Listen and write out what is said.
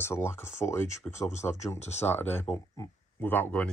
The lack of footage, because obviously I've jumped to Saturday, but without going